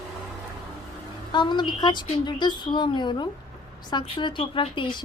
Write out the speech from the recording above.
Ben bunu birkaç gündür de sulamıyorum. Saksı ve toprak değişimi.